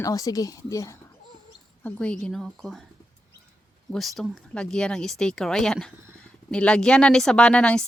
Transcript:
Oh, sige. Di. Agoy, Ginoo ko. Gustong lagyan ng sticker. Ayan. Nilagyan na ni Sabana ng